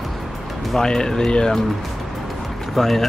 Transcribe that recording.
Via